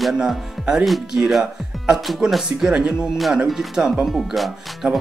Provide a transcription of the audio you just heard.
Aribwira ati: "Ubwo nasigaranye n'umwana w'igitambambuga nkaba."